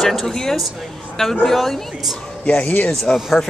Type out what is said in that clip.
Gentle he is, that would be all he needs. Yeah, he is a perfect.